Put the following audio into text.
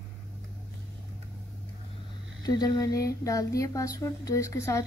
तो इधर मैंने डाल दिया पासवर्ड। तो इसके साथ।